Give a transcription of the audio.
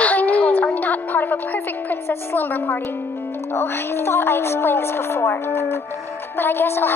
Pine cones are not part of a perfect princess slumber party. Oh, I thought I explained this before. But I guess I'll